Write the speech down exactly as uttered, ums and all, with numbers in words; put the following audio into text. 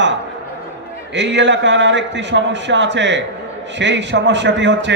এই এলাকার আরেকটি সমস্যা আছে, সেই সমস্যাটি হচ্ছে।